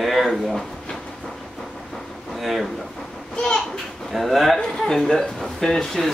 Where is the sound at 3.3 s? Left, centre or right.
Left.